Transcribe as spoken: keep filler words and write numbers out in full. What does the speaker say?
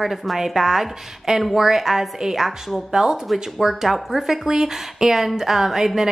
Part of my bag and wore it as a actual belt, which worked out perfectly. And um, I then